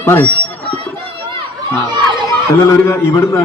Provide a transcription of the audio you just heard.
പറയ്. അല്ലല്ല, ഒരു ഇവിടുന്ന്.